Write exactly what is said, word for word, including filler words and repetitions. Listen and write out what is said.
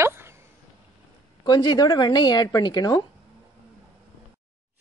கொஞ்சம் இதோட வெண்ணெய் ஆட் பண்ணிக்கணும்.